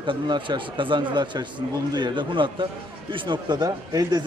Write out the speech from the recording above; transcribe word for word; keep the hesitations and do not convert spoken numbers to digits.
Kadınlar Çarşısı, Kazancılar Çarşısı'nın bulunduğu yerde Hunat'ta üç noktada el.